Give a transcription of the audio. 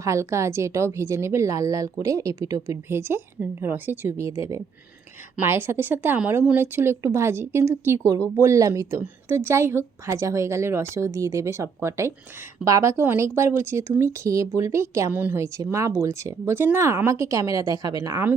হালকা আজে এটাও ভেজে নেবে, লাল লাল করে এপিট ওপিট ভেজে রসে চুবিয়ে দেবে। মায়ের সাথে সাথে আমারও মনে হচ্ছিলো একটু ভাজি, কিন্তু কী করবো বললামই তো। তো যাই হোক, ভাজা হয়ে গেলে রসেও দিয়ে দেবে সব কটাই। বাবাকে অনেকবার বলছি যে তুমি খেয়ে বলবে কেমন হয়েছে। মা বলছে না আমাকে ক্যামেরা দেখাবে না, আমি।